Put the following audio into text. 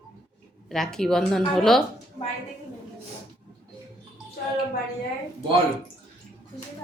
রাখি বন্ধন হলো। বাড়িতে চলো বাড়ি যাই। বল। খুশি।